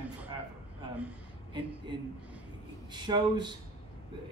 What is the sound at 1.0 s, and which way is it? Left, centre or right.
Speech, centre.